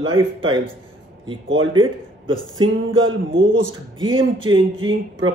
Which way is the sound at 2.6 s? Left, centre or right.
Right.